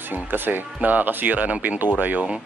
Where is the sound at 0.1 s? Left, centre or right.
Right.